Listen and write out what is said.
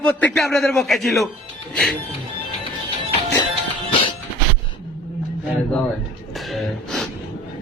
প্রত্যেকটা আপনাদের পক্ষে ছিল।